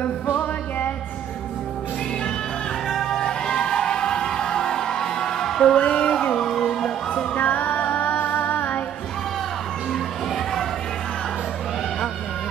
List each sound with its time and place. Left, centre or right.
0.4 s music: left
2.9 s music: centre
3.3 s music: centre
5.8 s a sound: left
7.3 s music: left